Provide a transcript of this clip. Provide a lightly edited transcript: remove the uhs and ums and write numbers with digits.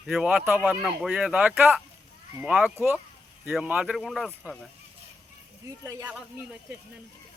ఈ వాతావరణం పోయేదాకా మాకు ఏ మాదిరిగా ఉండదు స్వామి. వీటిలో ఎలా నీళ్ళు వచ్చేసినాను.